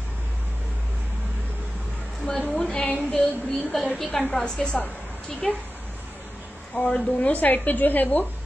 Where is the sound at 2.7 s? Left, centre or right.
Left.